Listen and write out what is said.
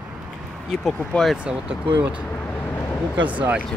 И покупается вот такой вот указатель.